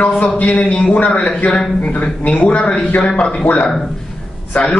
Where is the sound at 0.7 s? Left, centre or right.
Centre.